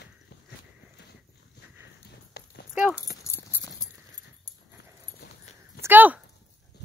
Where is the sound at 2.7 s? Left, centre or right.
Centre.